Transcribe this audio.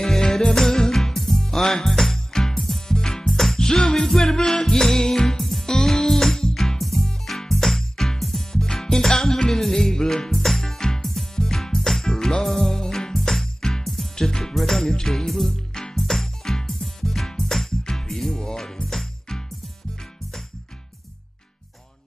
Incredible, so incredible, yeah. And I'm willing and able, Lord, to put bread on your table. Peony water.